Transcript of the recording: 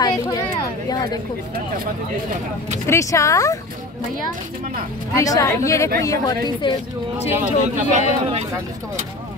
देखो ना यार, यहाँ देखो त्रिशा भैया, त्रिशा ये देखो, ये होती से चेंज हो गई है।